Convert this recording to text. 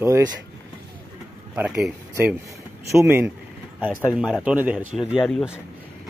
Entonces, para que se sumen a estas maratones de ejercicios diarios.